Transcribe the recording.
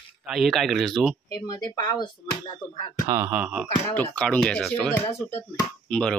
ताई, हे काय करतेस तू? हे मध्ये पाव असतो मधला तो भाग. हां हां हां तो काढावा लागतो. तो काढून घ्यायचा असतो का? त्याशिवाय गरा सुटत नाही. बरोबर.